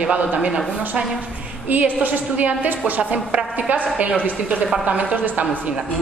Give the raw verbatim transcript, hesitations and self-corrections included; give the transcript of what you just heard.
Llevado también algunos años, y estos estudiantes pues hacen prácticas en los distintos departamentos de esta.